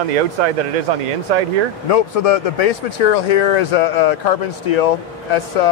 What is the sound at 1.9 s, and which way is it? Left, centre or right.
Speech, left.